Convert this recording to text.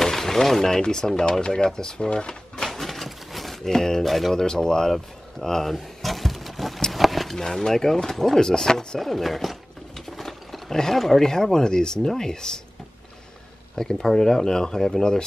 Around 90 some dollars I got this for. And I know there's a lot of non-Lego. Oh, there's a sealed set in there. I already have one of these. Nice. I can part it out now. I have another.